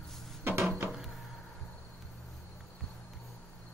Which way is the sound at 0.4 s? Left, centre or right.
Right.